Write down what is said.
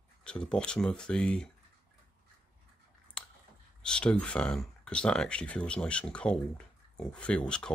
to the bottom of the stove fan, because that actually feels nice and cold, or feels cold.